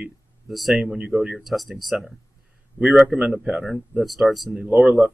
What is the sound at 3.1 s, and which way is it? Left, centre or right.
Speech, centre.